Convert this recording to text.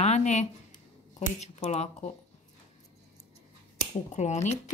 Koji ću polako ukloniti.